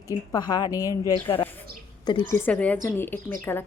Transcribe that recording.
देखील पहा आणि एन्जॉय करा. तर इथे सगळ्याजणी एकमेकाला.